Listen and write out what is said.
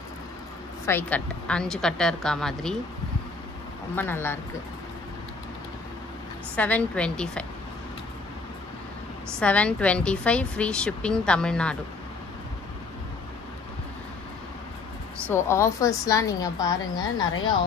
5 cut, 5 கட்டை இருக்கா மாதிரி ரொம்ப நல்லாயிருக்கு. 725, 725 free shipping Tamil Nadu. So ஆஃபர்ஸ்லாம் நீங்கள் பாருங்கள், நிறையா.